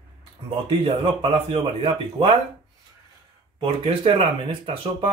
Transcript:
Motilla de los Palacios, variedad picual, porque este ramen, esta sopa,